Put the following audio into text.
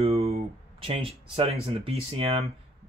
Change settings in the BCM.